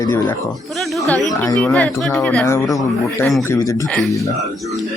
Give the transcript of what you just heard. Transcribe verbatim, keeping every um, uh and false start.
দিবে দেখো। পুরো ঢুকাও, একটু আমি বললাম একটু খাবো না, পুরো গোটাই মুখের ভিতরে ঢুকিয়ে দিল।